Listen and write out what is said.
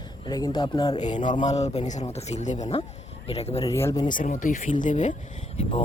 এটা কিন্তু আপনার নর্মাল পেনিসের মতো ফিল দেবে না, এটা একেবারে রিয়েল পেনিসের মতোই ফিল দেবে। এবং